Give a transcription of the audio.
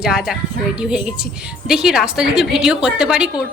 যা যাক, রেডি হয়ে গেছি। দেখি রাস্তা যদি ভিডিও করতে পারি।